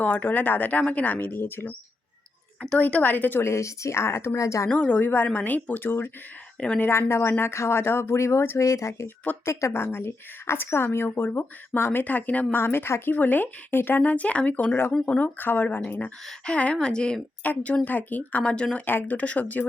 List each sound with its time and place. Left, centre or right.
0.0 s speech: left
1.3 s speech: left
2.7 s speech: left
3.4 s speech: left
4.4 s a woman's voice: left
4.7 s speech: centre
4.9 s speech: left
6.6 s speech: left
6.8 s a woman's voice: left
9.8 s speech: left
12.5 s a woman's voice: left; by 17.2 s centre
17.4 s speech: left
18.9 s speech: left